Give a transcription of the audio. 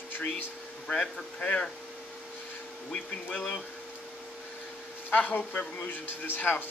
Trees, Bradford pear, weeping willow. I hope whoever moves into this house.